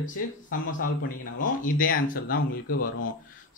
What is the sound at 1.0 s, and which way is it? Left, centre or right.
Speech, left.